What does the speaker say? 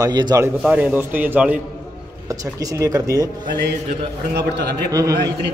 ये जाली बता रहे हैं दोस्तों, ये जाली अच्छा किस लिए कर दी है? पहले ये जो अड़ंगा पड़ता था ना, इतनी।